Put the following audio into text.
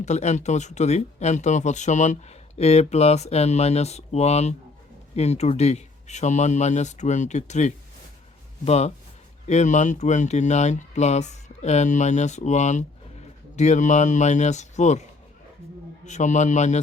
তাহলে এনতম সূত্র দিই। এনতম পদ সমান a plus n minus one into d সমান -23, বা এর মান 29 plus n minus one, d এর মান -4 সমান মাইনাস।